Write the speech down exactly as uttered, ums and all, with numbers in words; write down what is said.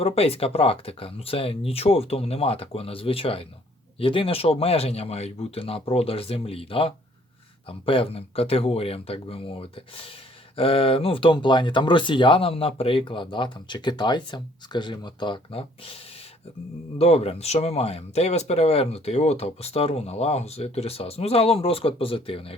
Європейська практика, ну це нічого в тому нема такого надзвичайного. Єдине, що обмеження мають бути на продаж землі, да? Там певним категоріям, так би мовити. Е, ну, в тому плані, там росіянам, наприклад, да, там, чи китайцям, скажімо так. Да? Добре, що ми маємо? Тейвас перевернутий, Отал, пуста руна, Лагус і Турісас. Ну, загалом розклад позитивний.